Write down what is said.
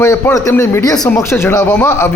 પણ તેમને મીડિયા સમક્ષ જણાવવામાં આવ્યું.